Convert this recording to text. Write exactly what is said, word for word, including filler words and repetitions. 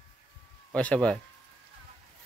Waisa bai.